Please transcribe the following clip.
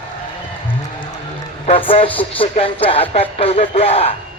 तसं शिक्षकांच्या हातात पहिलं द्या.